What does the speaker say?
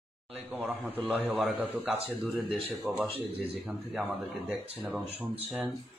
আলাইকুম রহমতুল্লাহ বারাকাতু। কাছে দূরে দেশে প্রবাসে যে যেখান থেকে আমাদেরকে দেখছেন এবং শুনছেন,